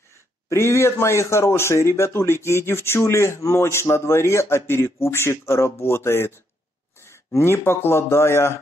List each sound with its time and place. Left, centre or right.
0.5 s speech: left